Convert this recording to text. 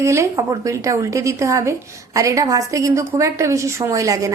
গেলে অপর পিঠটা উল্টে দিতে হবে। আর এটা ভাজতে কিন্তু খুব একটা বেশি সময় লাগে না।